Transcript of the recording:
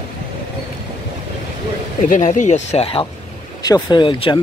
إذن هذه هي الساحة. شوف الجمال.